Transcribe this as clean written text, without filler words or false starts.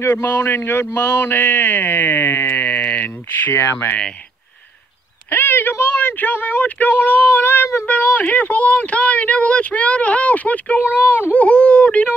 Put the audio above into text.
Good morning, good morning, Chummy. Hey, good morning, Chummy. What's going on? I haven't been on here for a long time. He never lets me out of the house. What's going on? Woohoo! Do you know